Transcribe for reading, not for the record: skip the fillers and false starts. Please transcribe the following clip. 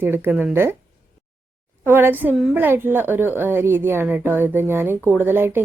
എടുക്കുന്നുണ്ട്. വളരെ സിമ്പിളായിട്ടുള്ള ഒരു രീതിയാണ് കേട്ടോ ഇത്. ഞാൻ കൂടുതലായിട്ട്.